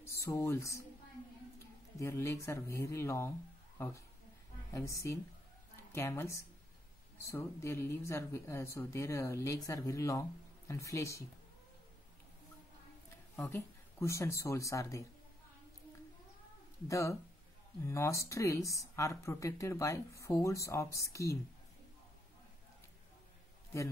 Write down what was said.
Soles. Their legs are very long. Okay, I have seen camels. So their legs are very long and fleshy. Okay, cushion soles are there. The nostrils are protected by folds of skin. Their